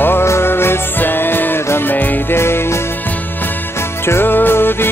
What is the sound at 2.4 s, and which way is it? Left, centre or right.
Music, left.